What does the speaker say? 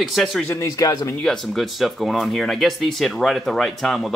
Accessories in these guys, I mean, you got some good stuff going on here, and I guess these hit right at the right time with